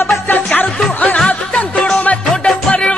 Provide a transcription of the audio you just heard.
بچہ کر دوں اناتھ چندڑو میں تہاڈے۔